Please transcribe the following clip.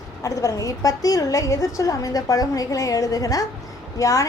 அடுத்து பாருங்க, இப்பத்தியில் உள்ள எதிர்ச்சொல் அமைந்த பழமொழிகளை எழுதுகனா யானை.